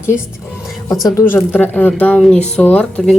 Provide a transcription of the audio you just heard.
Оце дуже давній сорт. Він